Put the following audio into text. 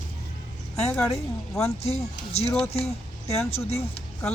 અહીંયા ગાડી 1થી 0થી 10 સુધી.